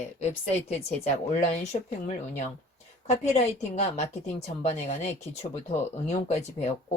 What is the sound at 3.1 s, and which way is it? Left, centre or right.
Speech, left.